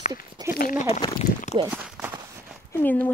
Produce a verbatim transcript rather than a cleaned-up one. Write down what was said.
Hit me in the head with. Hit me in the